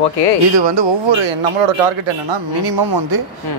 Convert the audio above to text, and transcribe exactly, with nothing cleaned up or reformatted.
Okay. இது வந்து ஒவ்வொரு நம்மளோட டார்கெட் என்னன்னா மினிமம் வந்து.